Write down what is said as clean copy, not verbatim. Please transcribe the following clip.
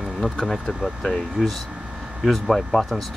Not connected, but used by buttons.